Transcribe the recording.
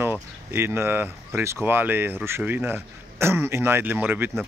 In preiskovali ruševine in našli morebitne.